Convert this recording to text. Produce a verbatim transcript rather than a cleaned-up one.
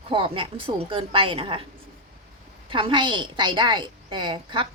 ขอบเนี่ยมันสูงเกินไปนะคะ ทำให้ใส่ได้แต่คับ